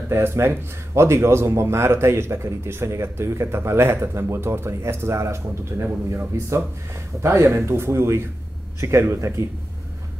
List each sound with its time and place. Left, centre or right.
0.1 s a man's voice: right